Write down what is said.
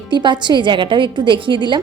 দেখতেই পাচ্ছ, এই জায়গাটাও একটু দেখিয়ে দিলাম।